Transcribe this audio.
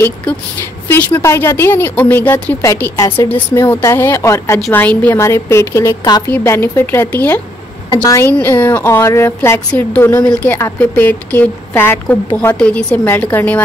एक फ़िश में पाई जाती है, यानी omega 3 fatty acid जिसमें होता है। और अजवाइन भी हमारे पेट के लिए काफ़ी बेनिफिट रहती है। अजवाइन और फ्लैक्सीड दोनों मिलके आपके पेट के फैट को बहुत तेज़ी से मेल्ट करने वाले।